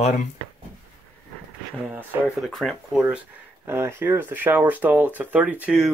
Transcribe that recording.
Bottom. Sorry for the cramped quarters. Here's the shower stall. It's a 32